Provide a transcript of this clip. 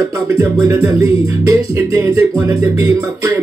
Probably the winner the lead, bitch, and then they wanted to be my friend.